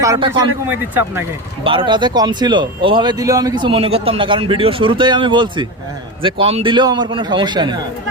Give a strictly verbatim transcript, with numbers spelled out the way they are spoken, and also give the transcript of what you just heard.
বারোটা কম কমাই দিচ্ছে আপনাকে। বারোটাতে কম ছিল, ওভাবে দিলেও আমি কিছু মনে করতাম না, কারণ ভিডিও শুরুতেই আমি বলছি যে কম দিলেও আমার কোনো সমস্যা নেই।